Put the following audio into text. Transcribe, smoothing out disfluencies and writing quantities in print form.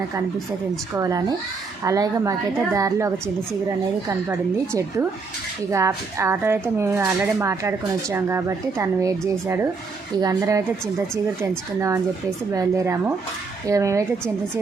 కనిపిస్తే తెంచుకోవాలని. అలాగే మాకైతే దారిలో ఒక చింత చిగురు అనేది కనపడింది చెట్టు. ఇక ఆటో అయితే మేము ఆల్రెడీ మాట్లాడుకుని వచ్చాం కాబట్టి తను వెయిట్ చేశాడు. ఇక అందరం అయితే చింత చిగురు తెంచుకుందాం అని చెప్పేసి బయలుదేరాము. ఇక మేమైతే చింత చిగురు.